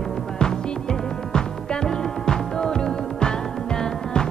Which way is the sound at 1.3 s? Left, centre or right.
Left.